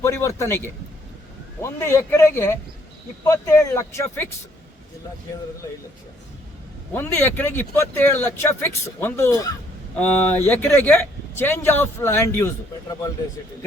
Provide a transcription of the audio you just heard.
ಪರಿವರ್ತನೆಗೆ ಒಂದು ಎಕರೆಗೆ 27 ಲಕ್ಷ ಫಿಕ್ಸ್. ಜಿಲ್ಲಾ ಕೇಂದ್ರದಲ್ಲಿ 5 ಲಕ್ಷ. ಒಂದು ಎಕರೆಗೆ 27 ಲಕ್ಷ ಫಿಕ್ಸ್, ಒಂದು ಎಕರೆಗೆ change of land use.